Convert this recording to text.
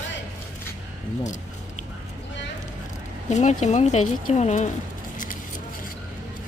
Chỉ mới để cho nó.